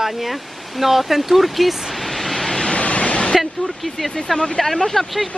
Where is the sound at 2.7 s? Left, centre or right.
Left.